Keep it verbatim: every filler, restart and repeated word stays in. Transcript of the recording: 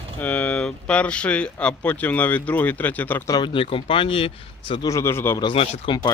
Е, перший, а потім навіть другий, третій трактора в одній компанії. Це дуже-дуже добре. Значить, компанія.